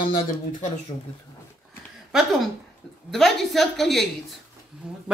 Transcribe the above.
Нам надо будет, хорошо будет. Потом 2 десятка яиц. Вот.